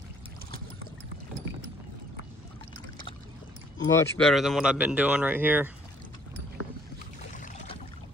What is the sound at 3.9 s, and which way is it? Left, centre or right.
Speech, centre.